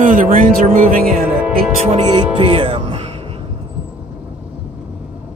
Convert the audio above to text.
The rains are moving in at 8:28 p.m.